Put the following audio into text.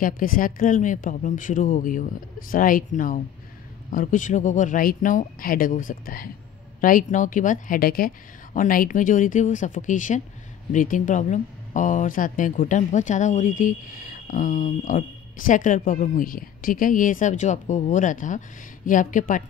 कि आपके सैक्रल में प्रॉब्लम शुरू हो गई हो राइट now, और कुछ लोगों को right now headache हो सकता है। राइट now के बाद हेडेक है, और नाइट में जो हो रही थी वो suffocation, breathing problem और साथ में घुटन बहुत ज़्यादा हो रही थी और सैक्रल प्रॉब्लम हुई है। ठीक है, ये सब जो आपको हो रहा था ये आपके पार्टनर।